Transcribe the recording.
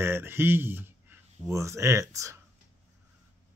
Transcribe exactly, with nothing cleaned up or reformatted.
That he was at.